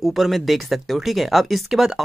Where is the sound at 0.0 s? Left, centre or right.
Centre.